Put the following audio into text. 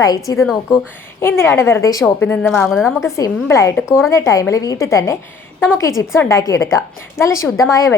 Try ചെയ്ത് നോക്കൂ. എന്തിനാണ് വെറുതെ ഷോപ്പിൽ നിന്ന് വാങ്ങുന്നത്? നമുക്ക് സിമ്പിളായിട്ട് കുറഞ്ഞ ടൈമിൽ വീട്ടിൽ തന്നെ നമുക്ക് ഈ ചിപ്സ് ഉണ്ടാക്കിയെടുക്കാം. നല്ല ശുദ്ധമായ